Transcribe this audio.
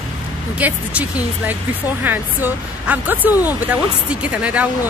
get the chickens like beforehand. So I've gotten one, but I want to still get another one.